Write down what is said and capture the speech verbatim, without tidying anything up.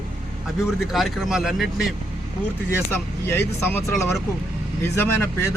అభివృద్ధి కార్యక్రమాలన్నింటినీ పూర్తి చేస్తాం. ఈ ఐదు సంవత్సరాల వరకు నిజమైన పేద.